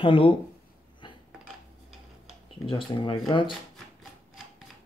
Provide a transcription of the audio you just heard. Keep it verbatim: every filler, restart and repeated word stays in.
Handle, adjusting like that.